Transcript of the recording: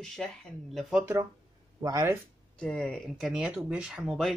الشاحن لفترة وعرفت إمكانياته، بيشحن موبايل.